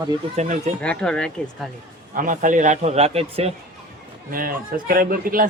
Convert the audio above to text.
YouTube channel છે? રાઠોડ રાકેશ ખાલી. આમાં ખાલી રાઠોડ રાકેશ છે. ને સબસ્ક્રાઈબર કેટલા?